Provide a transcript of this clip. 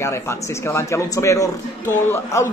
Gara è pazzesca davanti a Alonso per Ortol.